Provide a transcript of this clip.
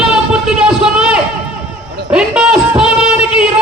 పూర్తి చేసుకున్నాయి. రెండో స్థానానికి.